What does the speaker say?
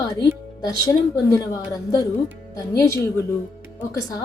వారి దర్శనం పొందిన వారందరూ ధన్యజీవులు. ఒకసారి.